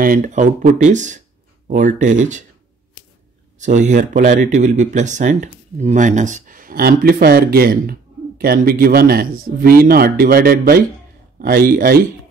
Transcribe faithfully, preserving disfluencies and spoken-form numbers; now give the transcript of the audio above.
And output is voltage. So here polarity will be plus and minus. Amplifier gain can be given as V naught divided by I I.